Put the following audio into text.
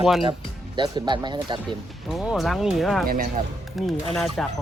มวน ครับเดี๋ยวขึ้นบ้านไม่ให้มันจัดเต็ม โอ้ล้างนี่นะครับ แม่นๆครับ นี่อาณาจักร